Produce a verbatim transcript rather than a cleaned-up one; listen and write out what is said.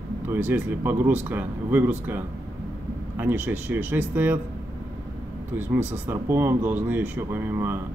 То есть если погрузка, выгрузка, они шесть через шесть стоят, то есть мы со старпомом должны еще помимо